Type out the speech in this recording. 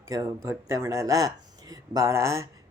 भक्त म्हणाला, बाळा.